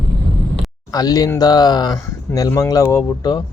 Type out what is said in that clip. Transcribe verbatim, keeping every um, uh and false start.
ಅಲ್ಲಿಂದ ನೆಲಮಂಗ್ಲ ಹೋಗ್ಬಿಟ್ಟು.